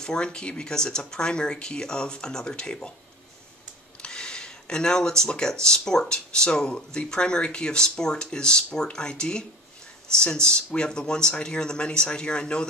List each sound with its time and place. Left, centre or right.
0.0 s speech: centre
4.0 s speech: centre